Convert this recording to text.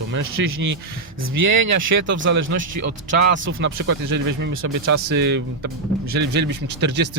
Mężczyźni. Zmienia się to w zależności od czasów. Na przykład jeżeli weźmiemy sobie czasy, jeżeli wzięlibyśmy 40.